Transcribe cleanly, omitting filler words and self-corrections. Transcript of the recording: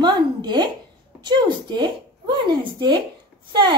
Monday, Tuesday, Wednesday, Thursday.